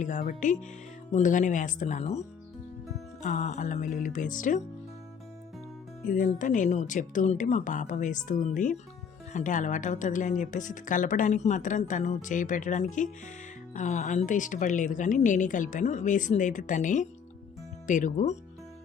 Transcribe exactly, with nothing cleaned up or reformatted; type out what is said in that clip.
కాబట్టి ముందుగానే వేస్తున్నాను అల్లం వెల్లుల్లి పేస్ట్. ఇదంతా నేను చెప్తూ ఉంటే మా పాప వేస్తూ ఉంది. అంటే అలవాటు అవుతుందిలే అని చెప్పేసి కలపడానికి మాత్రం తను చేయి పెట్టడానికి అంత ఇష్టపడలేదు, కానీ నేనే కలిపాను. వేసింది అయితే తనే. పెరుగు.